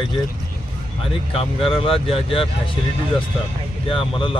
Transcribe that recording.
पाहिजेत आणि कामगाराला ज्या ज्या फॅसिलिटीज असतात त्या आम्हाला.